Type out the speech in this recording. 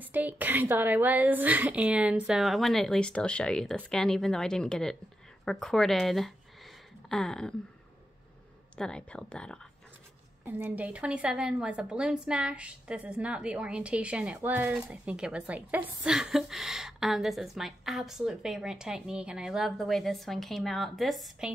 Mistake. I thought I was, and so I want to at least still show you the skin, even though I didn't get it recorded, that I peeled that off. And then day 27 was a balloon smash. This is not the orientation it was. I think it was like this. This is my absolute favorite technique, and I love the way this one came out. This painting